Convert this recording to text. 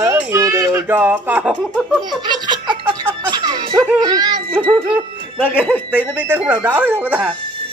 Nhiều điều cho con. Nó cái tiền nó biết tới không nào đói đâu ta.